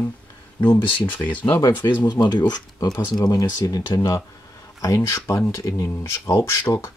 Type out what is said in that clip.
Nur ein bisschen fräsen. Ne? Beim Fräsen muss man natürlich aufpassen, wenn man jetzt hier den Tender einspannt in den Schraubstock.